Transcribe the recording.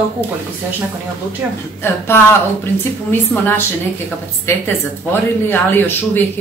Ukoliko se još neko nije odlučio? Pa, u principu mi smo naše neke kapacitete zatvorili, ali još uvijek.